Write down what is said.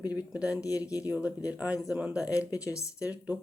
Bir bitmeden diğeri geliyor olabilir. Aynı zamanda el becerisidir.